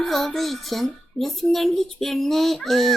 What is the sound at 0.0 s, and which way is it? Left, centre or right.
Speech, centre.